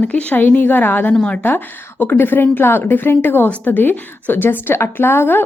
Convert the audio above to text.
మనకి షైనీగా రాదనమాట, ఒక డిఫరెంట్గా వస్తుంది. సో జస్ట్ అట్లాగా.